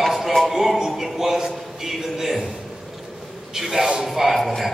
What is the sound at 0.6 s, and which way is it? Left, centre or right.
A man's voice, centre.